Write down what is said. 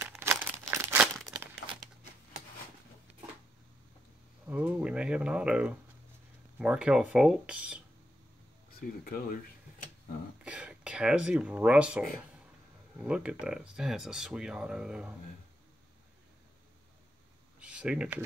Oh, we may have an auto. Markelle Fultz. See the colors. Cazzie Russell. Look at that. That's a sweet auto, though. Yeah. Signature.